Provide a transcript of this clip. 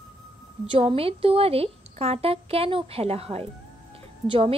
যমের দুয়ারে কাঁটা কেন ফেলা হয়? যমের